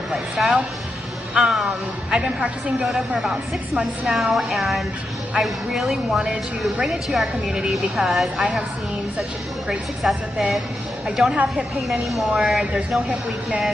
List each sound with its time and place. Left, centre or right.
0.4 s a woman's voice: centre
9.7 s a woman's voice: centre